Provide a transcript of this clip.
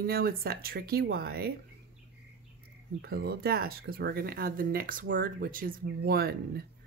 You know it's that tricky Y. And put a little dash because we're going to add the next word, which is one.